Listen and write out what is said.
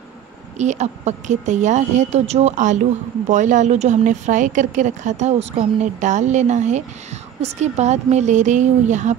ये अब पक के तैयार है। तो जो आलू, बॉयल आलू जो हमने फ्राई करके रखा था उसको हमने डाल लेना है। उसके बाद मैं ले रही हूँ यहाँ।